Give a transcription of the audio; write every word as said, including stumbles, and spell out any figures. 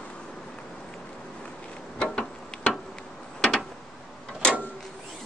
(no speech)